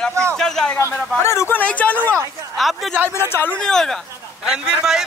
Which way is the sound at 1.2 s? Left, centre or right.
Left.